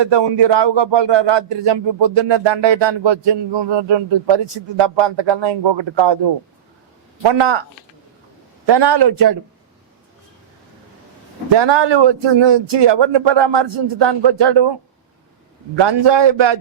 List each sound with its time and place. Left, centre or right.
0.0 s speech: right
7.2 s speech: right
8.6 s a man's voice: right
11.4 s speech: right
15.7 s speech: right